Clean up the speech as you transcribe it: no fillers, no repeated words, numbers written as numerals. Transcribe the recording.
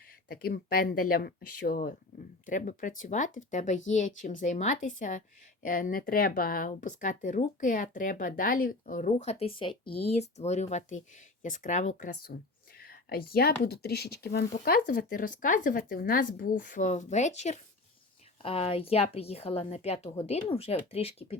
Таким пенделем, що треба працювати, в тебе є чим займатися, не треба опускати руки, а треба далі рухатися і створювати яскраву красу. Я буду трішечки вам показувати, розказувати. У нас був вечір. Я приїхала на 5-ту годину, вже трішки.